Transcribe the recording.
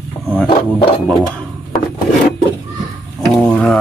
Alright, so ke bawah. Alright.